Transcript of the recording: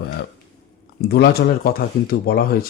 দোলাচলের কথা কিন্তু বলা হয়েছে।